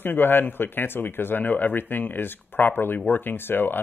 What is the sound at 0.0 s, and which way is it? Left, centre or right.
Speech, left.